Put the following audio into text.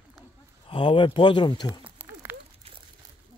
A ovo je podrum tu.